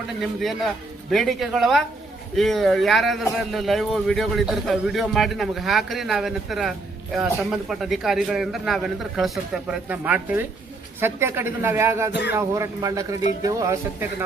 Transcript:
ನಿಮ್ದು ಏನು ಬೇಡಿಕೆಗಳವ, ಈ ಯಾರಾದ್ರೂ ಲೈವ್ ವಿಡಿಯೋಗಳಿದ್ರೆ ತಾವು ವಿಡಿಯೋ ಮಾಡಿ ನಮಗೆ ಹಾಕ್ರಿ. ನಾವೇನಂತರ ಸಂಬಂಧಪಟ್ಟ ಅಧಿಕಾರಿಗಳಂದ್ರೆ ನಾವೇನಂದ್ರೆ ಕಳ್ಸೋಂಥ ಪ್ರಯತ್ನ ಮಾಡ್ತೀವಿ. ಸತ್ಯ ಕಡೆದು ನಾವು ಯಾಗಾದ್ರೂ ನಾವು ಹೋರಾಟ ಮಾಡ್ಲಿಕ್ಕೆ ರೆಡಿ ಇದ್ದೆವು. ಆ ಸತ್ಯಕ್ಕೆ ನಾವು.